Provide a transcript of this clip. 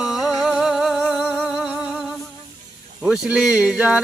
পুষলি।